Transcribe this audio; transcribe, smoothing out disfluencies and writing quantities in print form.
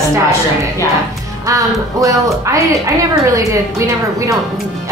Russian. It, yeah. Well, I never really did. We don't.